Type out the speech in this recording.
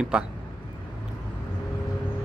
Limpar.